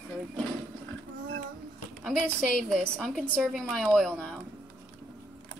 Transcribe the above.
I'm gonna save this. I'm conserving my oil now.